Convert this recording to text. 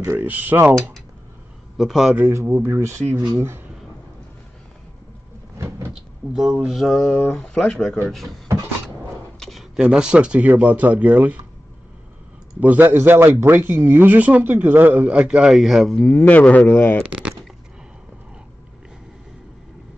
So the Padres will be receiving those flashback cards. Damn, that sucks to hear about Todd Gurley. Is that like breaking news or something? Because I have never heard of that.